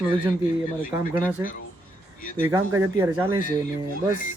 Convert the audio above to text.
રીઝનથી અમારે કામ ઘણા છે, તો એ કામકાજ અત્યારે ચાલે છે અને બસ.